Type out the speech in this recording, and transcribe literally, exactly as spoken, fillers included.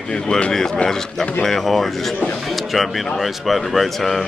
It is what it is, man. I just I'm playing hard, just trying to be in the right spot at the right time.